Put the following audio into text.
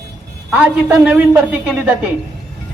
आज इथं नवीन भरती केली जाते.